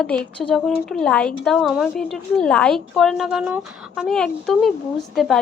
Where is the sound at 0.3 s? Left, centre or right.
Centre.